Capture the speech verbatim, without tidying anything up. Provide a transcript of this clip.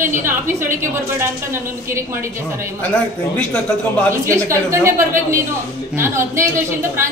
ನೀನು ಆಫೀಸ್ ಒಳಗೆ ಬರಬೇಡ ಅಂತ ನನ್ನನ್ನು ಕಿರಿಕ್ ಮಾಡಿದ್ದೆ ಸರ್. ಇಂಗ್ಲೀಷ್ ಕಲ್ತ್ಕೊಂಬ. ಇಂಗ್ಲೀಷ್ ಕಲ್ತ್ಕೊಂಡೇ ಬರ್ಬೇಕು ನೀನು. ನಾನು ಹದಿನೈದು ವರ್ಷದಿಂದ.